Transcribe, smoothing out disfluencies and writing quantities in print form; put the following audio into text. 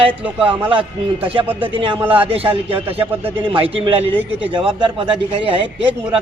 आहेत लोक. आम्हाला तशा पद्धतीने आम्हाला आदेश आले किंवा तशा पद्धतीने माहिती मिळालेली आहे की ते जबाबदार पदाधिकारी आहेत, तेच मुराद.